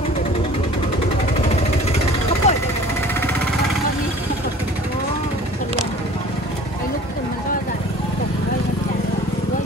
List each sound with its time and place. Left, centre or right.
2.4 s vehicle: left